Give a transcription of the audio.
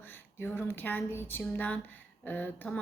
Diyorum kendi içimden. Tamam.